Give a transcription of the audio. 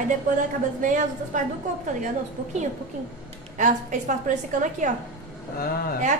Aí depois da cabeça vem as outras partes do corpo, tá ligado? Aos pouquinho, pouquinho. Eles passam por esse cano aqui, ó. Ah. É.